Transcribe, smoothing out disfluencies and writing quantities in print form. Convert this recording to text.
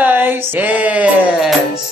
Guys! Yes!